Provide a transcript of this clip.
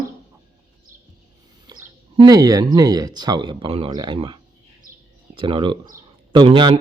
2ရ2ရ6ရပေါင်းတော့လေအဲ့မှာကျွန်တော်တို့3ည။